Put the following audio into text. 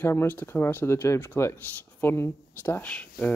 Cameras to come out of the James Collects fun stash.